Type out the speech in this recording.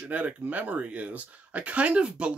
Genetic memory is, I kind of believe.